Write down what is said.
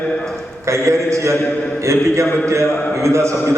കൈകാര്യം ചെയ്യാൻ ഏൽപ്പിക്കാൻ പറ്റിയ വിവിധ സംവിധാന.